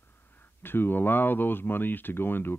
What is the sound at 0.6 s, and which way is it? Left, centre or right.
Speech, left.